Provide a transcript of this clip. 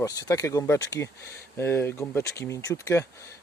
Zobaczcie, takie gąbeczki, gąbeczki mięciutkie.